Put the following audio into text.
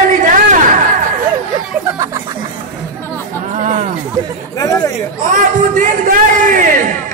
जा। अब उ दिन गइल।